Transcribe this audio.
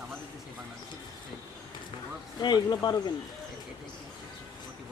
আমাদের দেশে, বাংলাদেশের। এইগুলো পারো কেন? এটাই কি?